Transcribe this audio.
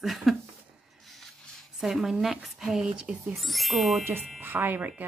So my next page is this gorgeous pirate girl.